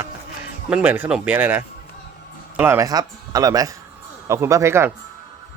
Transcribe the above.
มันเหมือนขนมเปี๊ยะเลยนะ อร่อยไหมครับ อร่อยไหมขอบคุณป้าเพชรก่อน